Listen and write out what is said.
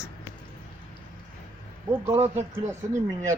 Bu Galata Kulesi'nin minyatürü.